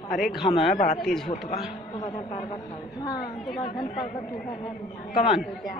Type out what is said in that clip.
अरे घाम बड़ा तेज होत बा। गोवर्धन पर्वत। हाँ, गोवर्धन पर्वत उधर है। कवन?